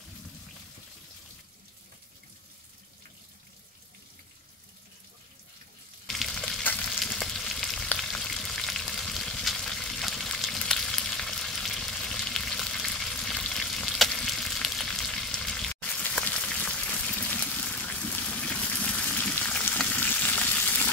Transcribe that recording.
(no speech)